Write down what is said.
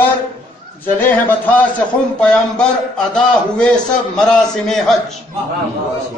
जले हैं बथा से खुम पयंबर, अदा हुए सब मरासिम हज।